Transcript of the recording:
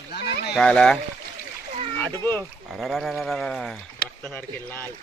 काय आला? अरे. रक्तासारखे लाल.